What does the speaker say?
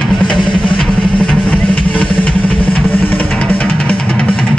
(no speech)